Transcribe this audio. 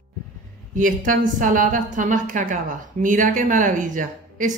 Y esta ensalada está más que acabada. Mira qué maravilla.